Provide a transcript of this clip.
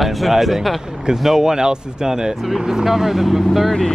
I'm riding because no one else has done it. So we discovered that the 30